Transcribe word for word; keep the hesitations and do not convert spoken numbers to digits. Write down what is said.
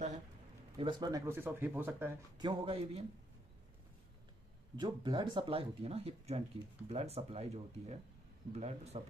है, avascular necrosis of hip हो सकता है। क्यों होगा एवीएन? जो ब्लड सप्लाई होती है ना हिप जॉइंट की, ब्लड सप्लाई जो होती है, ब्लड सप्लाई।